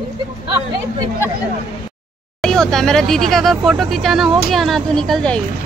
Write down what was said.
सही होता है। मेरा दीदी का अगर फोटो खिंचाना हो गया ना तो निकल जाएगी।